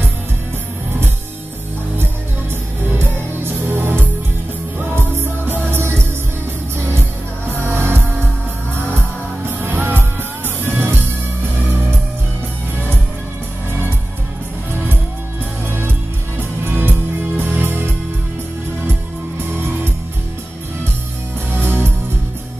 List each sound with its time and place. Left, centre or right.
2.9 s music: right
7.5 s music: right
9.5 s music: right
16.3 s music: right
21.5 s music: right